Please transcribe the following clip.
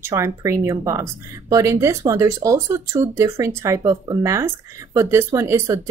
Charm Premium Box. But in this one, there's also two different type of mask, but this one is a